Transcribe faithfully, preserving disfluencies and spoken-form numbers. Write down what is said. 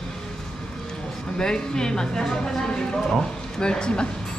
멸치 맛. 어? 멸치 맛.